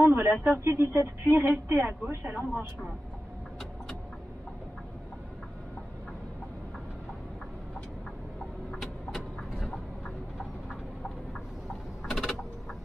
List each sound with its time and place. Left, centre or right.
0.2 s speech: right
9.1 s vehicle: centre
12.1 s a sound: centre